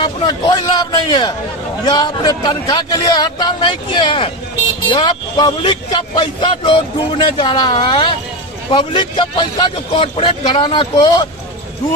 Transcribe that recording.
अपना कोई लाभ नहीं है। यह अपने तनख्वाह के लिए हड़ताल नहीं किए हैं। यह पब्लिक का पैसा जो डूबने जा रहा है, पब्लिक का पैसा जो कॉर्पोरेट घराना को।